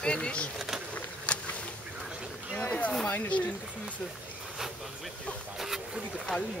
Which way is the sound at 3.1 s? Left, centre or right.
Left.